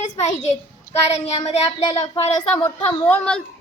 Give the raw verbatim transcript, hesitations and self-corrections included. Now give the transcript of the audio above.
पाहिजेत, कारण यामध्ये आपल्याला फार असा मोठा मोल.